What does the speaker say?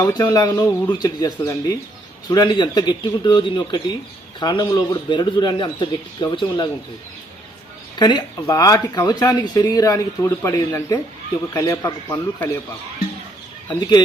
కవచం లాగానో ఊడుగు చెట్టు చేస్తుందండి. చూడండి ఇది ఎంత గట్టిగా ఉంటుందో. దీన్ని ఒకటి కాండంలో కూడా బెరడు చూడండి, అంత గట్టి కవచం లాగా ఉంటుంది. కానీ వాటి కవచానికి శరీరానికి తోడ్పడేది ఏంటంటే ఈ యొక్క కలేపాకు పండ్లు, కలేపాకు. అందుకే.